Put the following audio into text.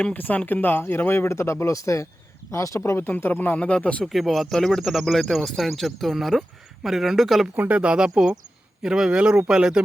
కిసాన్ కింద 20 విడత డబ్బులు వస్తే రాష్ట్ర ప్రభుత్వం తరపున అన్నదాత సుఖీభవ తొలి విడత డబ్బులు అయితే వస్తాయని చెప్తూ ఉన్నారు. మరి రెండు కలుపుకుంటే దాదాపు 20,000 రూపాయలు అయితే.